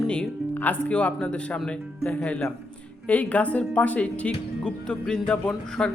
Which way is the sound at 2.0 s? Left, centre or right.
Left.